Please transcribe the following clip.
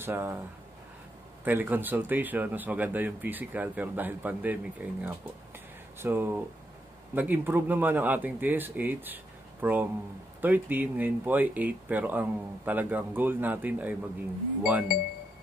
Sa teleconsultation, mas maganda yung physical, pero dahil pandemic, ayun nga po. So, nag-improve naman ang ating TSH from 13, ngayon po ay 8, pero ang talagang goal natin ay maging 1.